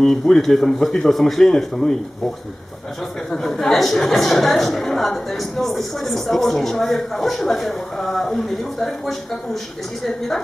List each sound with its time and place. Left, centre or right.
0.0 s a woman's voice: centre